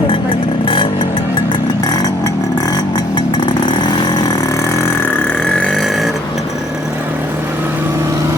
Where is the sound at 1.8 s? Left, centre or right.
Left.